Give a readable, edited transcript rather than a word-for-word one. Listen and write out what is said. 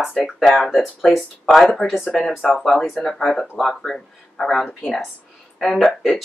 Band that's placed by the participant himself while he's in a private locker room around the penis. And it